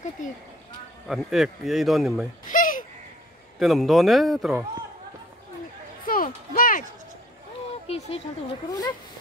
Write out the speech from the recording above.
An ek i ei dawn ni mai. Tenawm dawn e tiraw. So, bird.